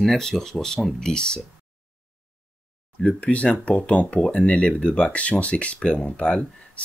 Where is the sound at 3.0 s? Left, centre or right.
Left.